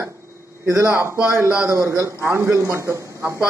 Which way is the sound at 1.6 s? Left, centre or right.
Right.